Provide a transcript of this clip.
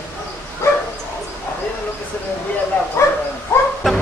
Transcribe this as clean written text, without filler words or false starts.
Arriba es lo que se desvía el agua.